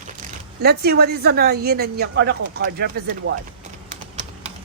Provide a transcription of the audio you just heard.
Let's see what is on our yin and yang oracle card represent what?